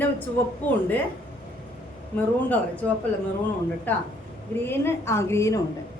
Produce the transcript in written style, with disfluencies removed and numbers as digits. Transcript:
ചുവപ്പും ഉണ്ട്, maroon colour, ചുവപ്പല്ല മെറൂണും ഉണ്ട് കേട്ടോ. ഗ്രീന്, ഗ്രീനും ഉണ്ട്.